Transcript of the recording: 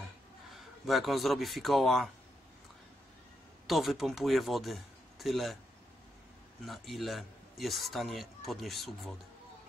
Bo jak on zrobi fikoła, to wypompuje wody tyle, na ile jest w stanie podnieść słup wody.